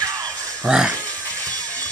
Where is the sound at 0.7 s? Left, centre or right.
Centre.